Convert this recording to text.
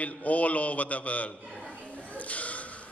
All over the world.